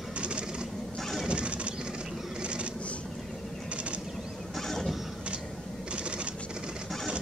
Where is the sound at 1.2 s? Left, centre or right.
Right.